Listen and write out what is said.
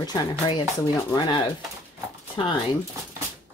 We're trying to hurry up so we don't run out of time.